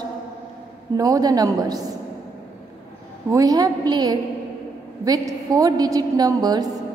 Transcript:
Know the numbers. We have played with 4-digit numbers.